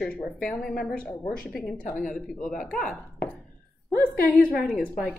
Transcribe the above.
Where family members are worshiping and telling other people about God. Well, this guy, he's riding his bike.